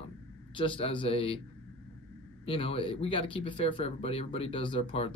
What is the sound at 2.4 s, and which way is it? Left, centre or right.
Speech, centre.